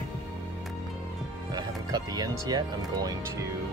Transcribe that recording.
I haven't cut the ends yet. I'm going to